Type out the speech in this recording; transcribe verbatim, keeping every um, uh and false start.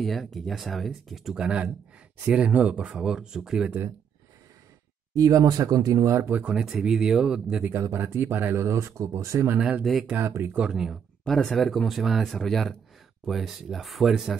Que ya sabes que es tu canal. Si eres nuevo, por favor, suscríbete. Y vamos a continuar pues con este vídeo dedicado para ti, para el horóscopo semanal de Capricornio, para saber cómo se van a desarrollar pues las fuerzas.